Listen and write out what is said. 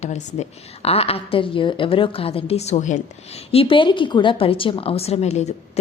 పెట్టవలసిందే. ఆ యాక్టర్ ఎవరో కాదండి, సోహెల్. ఈ పేరుకి కూడా పరిచయం అవసరమే లేదు.